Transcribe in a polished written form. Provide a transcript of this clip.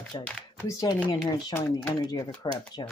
Judge? Who's standing in here and showing the energy of a corrupt judge?